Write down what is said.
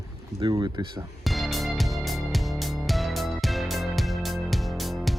Дивитися.